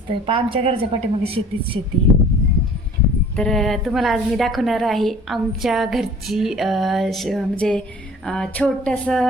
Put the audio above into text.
तर आमच्या घराच्या पाठीमागे शेतीच शेती. तर तुम्हाला आज मी दाखवणार आहे आमच्या घरची म्हणजे छोटंसं.